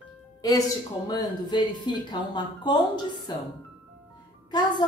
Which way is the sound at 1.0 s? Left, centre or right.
Centre.